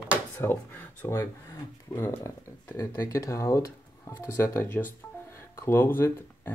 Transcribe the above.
Itself. So I take it out. After that I just close it.